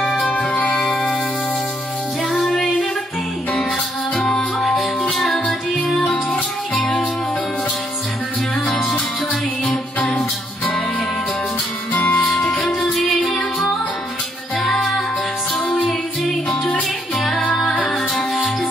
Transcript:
ဒါတွေနဲ့မသိပါဘူးငါမတရားတဲ့ယူစံများချစ်တွေပန်းတော်ပွဲတခါတလေနဲ့မောနေမလားဆိုရင်စိတ်အတွေ့များ။